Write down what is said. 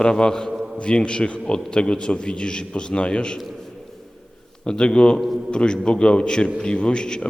Sprawach większych od tego, co widzisz i poznajesz. Dlatego proś Boga o cierpliwość,